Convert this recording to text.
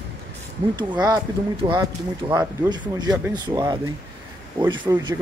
Muito rápido, muito rápido, muito rápido. Hoje foi um dia abençoado, hein? Hoje foi o dia que